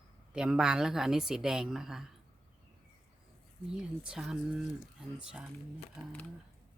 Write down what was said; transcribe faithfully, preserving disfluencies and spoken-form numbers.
เตรียมบานแล้วค่ะ อันนี้สีแดงนะคะ นี่อัญชัน อัญชันนะคะ